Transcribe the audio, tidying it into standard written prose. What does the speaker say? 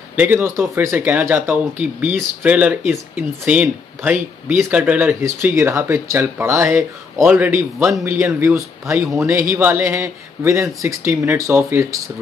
लेकिन दोस्तों फिर से कहना चाहता हूँ कि beast trailer is insane. भाई बीस्ट का ट्रेलर हिस्ट्री की राह पे चल पड़ा है। Already 1 million views भाई होने ही वाले हैं within 60 minutes of its.